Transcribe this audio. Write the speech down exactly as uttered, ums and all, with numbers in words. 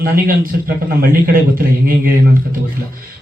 ನನಗೆ ಅನ್ಸಿದ ಪ್ರಕಾರ ನಮ್ಮ ಹಳ್ಳಿ ಕಡೆ ಗೊತ್ತಿಲ್ಲ, ಹೆಂಗೆ ಹೆಂಗೆ ಏನು ಅಂತ ಗೊತ್ತಿಲ್ಲ.